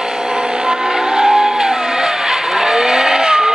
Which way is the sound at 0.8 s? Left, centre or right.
Centre.